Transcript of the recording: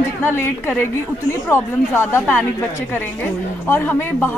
जितना लेट करेगी उतनी प्रॉब्लम ज़्यादा पैनिक बच्चे करेंगे और हमें बाहर।